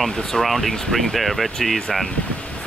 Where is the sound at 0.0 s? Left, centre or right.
Centre.